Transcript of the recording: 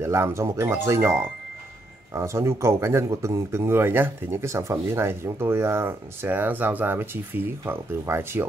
Để làm cho một cái mặt dây nhỏ cho nhu cầu cá nhân của từng từng người nhé. Thì những cái sản phẩm như thế này thì chúng tôi sẽ giao ra với chi phí khoảng từ vài triệu.